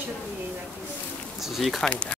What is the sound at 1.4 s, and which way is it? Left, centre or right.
Speech, centre.